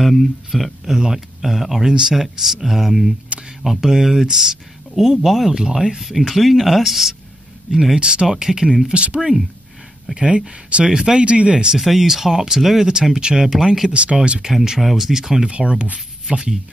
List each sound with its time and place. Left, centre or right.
0.0 s speech: centre
3.3 s speech: right
3.6 s speech: centre
5.5 s speech: centre
5.9 s speech: centre
8.8 s speech: right
11.2 s speech: right
11.5 s speech: centre
13.2 s speech: right
14.4 s speech: centre
15.5 s speech: right